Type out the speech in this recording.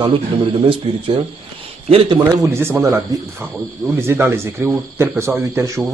Dans l'autre domaine, le domaine spirituel. Il y a des témoignages, vous lisez seulement dans la Bible, enfin, vous lisez dans les écrits où telle personne a eu telle chose.